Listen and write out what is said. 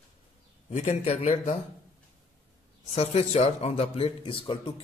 We can calculate the surface charge on the plate is equal to.